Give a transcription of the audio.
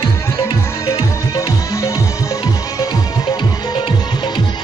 (no speech)